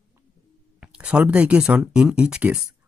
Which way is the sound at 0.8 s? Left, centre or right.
Centre.